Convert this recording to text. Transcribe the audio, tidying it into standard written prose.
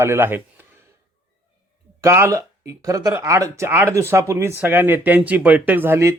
आलेला आहे. काल खरं तर 8 दिवसापूर्वीच सगळ्या नेत्यांची बैठक झाली.